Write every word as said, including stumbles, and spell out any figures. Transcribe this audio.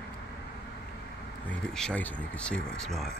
I mean, you put your shades on, you can see what it's like.